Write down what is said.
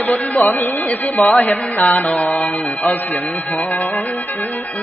บุญบ่มีสิบ่เห็นหน้าน้อง เอาเสียงฮ้อง